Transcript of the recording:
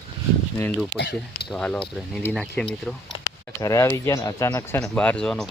નીંદવું પડશે. તો હાલો આપણે નીંદી નાખીએ મિત્રો. ઘરે આવી ગયા ને અચાનક છે ને બહાર જવાનો.